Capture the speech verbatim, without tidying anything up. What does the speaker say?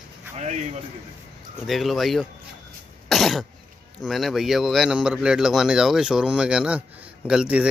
हाँ यार यही वाली दे दे। देख लो भाइयों, मैंने भैया को कहा नंबर प्लेट लगवाने जाओगे शोरूम में, कहना गलती से।